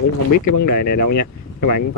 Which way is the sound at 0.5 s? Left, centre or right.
Left.